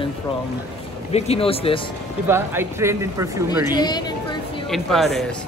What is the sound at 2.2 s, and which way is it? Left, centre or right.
Speech, centre.